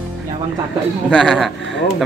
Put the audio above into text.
Nyawang cagak ini. Nah, Oh.